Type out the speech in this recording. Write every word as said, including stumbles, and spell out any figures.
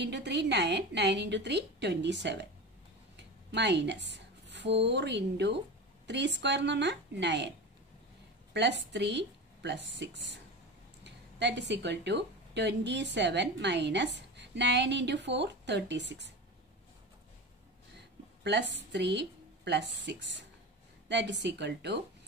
Into three nine nine into three twenty seven minus four into three square എന്ന് പറഞ്ഞാൽ nine plus three plus six that is equal to twenty seven minus nine into four thirty six plus three plus six that is equal to.